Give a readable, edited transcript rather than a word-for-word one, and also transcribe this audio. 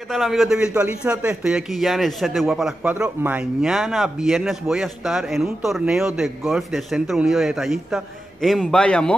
¿Qué tal, amigos de Virtualízate? Estoy aquí ya en el set de Guapa a las 4. Mañana viernes voy a estar en un torneo de golf del Centro Unido de Detallistas en Bayamón.